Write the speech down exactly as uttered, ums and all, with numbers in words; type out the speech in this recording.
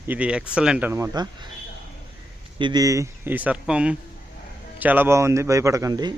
ఇది ఎక్సలెంట్ అనమాట. ఇది ఈ సర్పం చాలా బాగుంది, భయపడకండి.